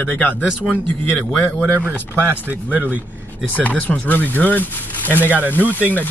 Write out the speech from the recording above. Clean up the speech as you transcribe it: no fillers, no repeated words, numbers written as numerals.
They got this one, you can get it wet, whatever. It's plastic, literally. They said this one's really good. And they got a new thing that